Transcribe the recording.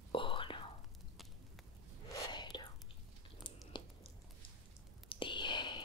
1, 0, 10.